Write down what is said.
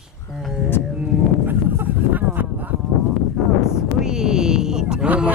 Oh, how sweet.